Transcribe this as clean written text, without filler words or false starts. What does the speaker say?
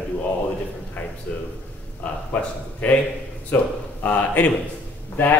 Do all the different types of questions, okay? So anyways, that